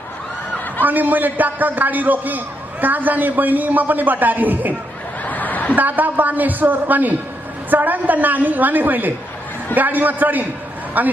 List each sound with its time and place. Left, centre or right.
0.8 s a man's voice: right
5.2 s a sound: left
5.8 s a man's voice: right